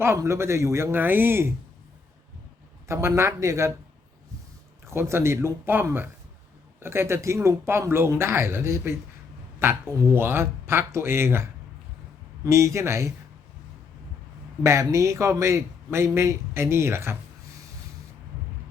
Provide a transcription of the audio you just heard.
ป้อมแล้วมันจะอยู่ยังไง ธรรมนัสเนี่ยก็ คนสนิทลุงป้อมอ่ะ แล้วแกจะทิ้งลุงป้อมลงได้เหรอที่ไป ตัดหัวพรรคตัวเองอ่ะ มีที่ไหน แบบนี้ก็ไม่ไอ้นี่แหละครับ